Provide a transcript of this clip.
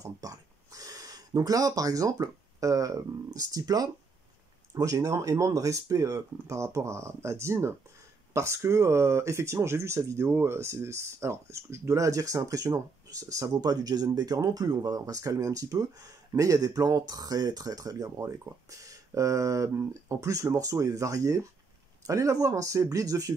De parler. Donc là, par exemple, ce type-là, moi j'ai énormément de respect par rapport à Dean, parce que, effectivement, j'ai vu sa vidéo, alors, de là à dire que c'est impressionnant, ça vaut pas du Jason Becker non plus, on va se calmer un petit peu, mais il y a des plans très très très bien branlés, quoi. En plus, le morceau est varié. Allez la voir, hein, c'est Bleed the Future.